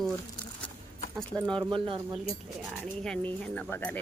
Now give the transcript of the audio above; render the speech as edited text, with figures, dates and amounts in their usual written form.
असलं normal normal घेतले आणि ह्यांनी ह्यांना बघायला.